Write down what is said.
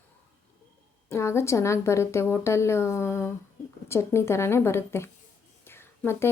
ಆಗ ಚೆನ್ನಾಗಿ ಬರುತ್ತೆ, ಹೋಟೆಲ್ ಚಟ್ನಿ ಥರನೇ ಬರುತ್ತೆ. ಮತ್ತು.